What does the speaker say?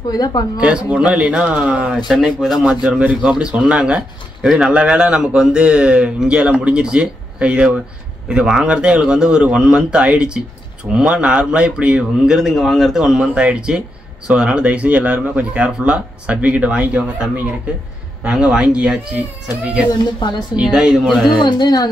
போய் தான் பண்ணணும். கேஸ் போடணும், இல்லைன்னா சென்னை போய் தான் மாற்றி வர மாதிரி இருக்கும் அப்படி சொன்னாங்க. எப்படி நல்ல வேளை நமக்கு வந்து இங்கே எல்லாம் முடிஞ்சிருச்சு. இதை வாங்குறதே எங்களுக்கு வந்து ஒரு 1 மந்த் ஆயிடுச்சு. சும்மா நார்மலாக இப்படி இங்கேருந்து இங்கே வாங்குறது 1 மந்த் ஆயிடுச்சு. ஸோ அதனால் தயவு செஞ்சு எல்லாருமே கொஞ்சம் கேர்ஃபுல்லாக சர்டிஃபிகேட்டை வாங்கிக்கோங்க. தம்பிங்களுக்கு நாங்கள் வாங்கியாச்சு சர்டிஃபிகேட். வந்து பழசுங்க. இதுதான் இதோட வந்து நான்.